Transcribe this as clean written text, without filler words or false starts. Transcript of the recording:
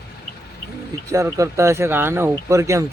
વિચાર કરતા હશે કે આના ઉપર કેમ.